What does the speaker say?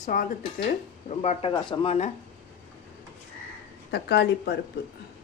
சாதத்துக்கு ரொம்ப அட்டகாசமான தக்காளி பருப்பு.